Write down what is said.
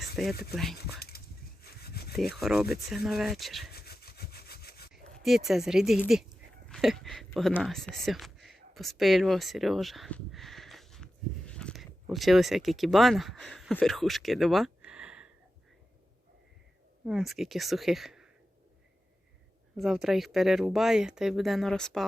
Стає тепленько. Тихо робиться на вечір. Іди, Цезар, іди, іди. Погнався, все. Поспилював Сережа. Получилося як ікебана, верхушки два. Вон скільки сухих. Завтра їх перерубає та й буде на розпал.